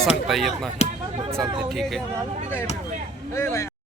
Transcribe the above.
सांगता येत नाही. चालते, ठीक आहे.